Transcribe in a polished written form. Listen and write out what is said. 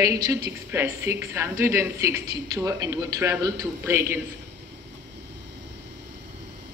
Railjet Express 662 and will travel to Bregenz.